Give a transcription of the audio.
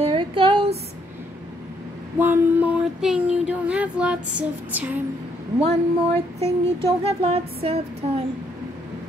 There it goes. One more thing, you don't have lots of time. One more thing, you don't have lots of time.